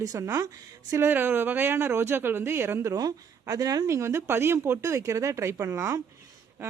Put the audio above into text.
சொன்னால் சில வகையான ரோஜாக்கள் வந்து இறந்துரும். அதனால நீங்கள் வந்து பதியம் போட்டு வைக்கிறத ட்ரை பண்ணலாம்.